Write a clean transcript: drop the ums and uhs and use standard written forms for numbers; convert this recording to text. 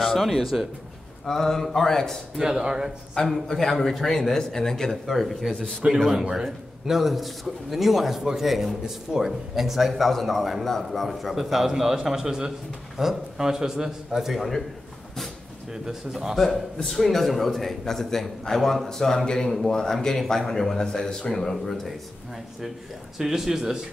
Sony is it? RX. Yeah, the RX. I'm returning this and then get a third because the screen doesn't work. Right? No, the new one has 4K and it's 4, and it's like $1,000. I'm not about to drop $1,000. How much was this? Huh? How much was this? 300. Dude, this is awesome. But the screen doesn't rotate. That's the thing. So I'm getting one. I'm getting 500 when I say the screen rotates. Nice, dude. Yeah. So you just use this.